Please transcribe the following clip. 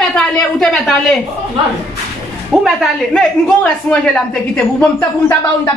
Mèt ale, ou te mèt ale. Ou mèt ale. Men, m gon rès manje la m te kite pou ou. Bon, tan pou m ta ba ou, m ta.